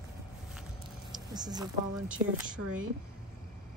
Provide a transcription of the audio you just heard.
This is a volunteer tree.